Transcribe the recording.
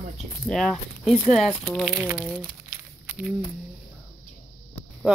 Yeah, he's gonna ask for one anyways.